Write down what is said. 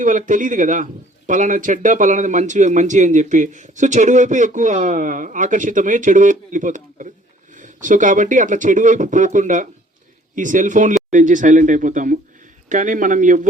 వాళ్ళకి తెలియదు కదా, పలానా చెడ్డ పలానా మంచి మంచి అని చెప్పి. సో చెడు వైపు ఎక్కువ ఆకర్షితమై చెడు వైపు వెళ్ళిపోతూ ఉంటారు. సో కాబట్టి అట్లా చెడు వైపు పోకుండా ఈ సెల్ ఫోన్ నుంచి సైలెంట్ అయిపోతాము. కానీ మనం.